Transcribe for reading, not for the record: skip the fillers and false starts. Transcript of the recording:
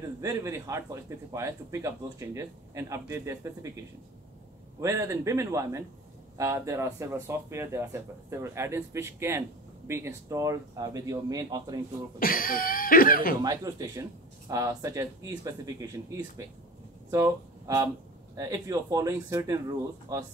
It is very, very hard for specifiers to pick up those changes and update their specifications. Whereas in BIM environment, there are several software, there are several add-ins which can be installed with your main authoring tool, for example, Revit or MicroStation, such as eSpecification, eSpec. So if you are following certain rules or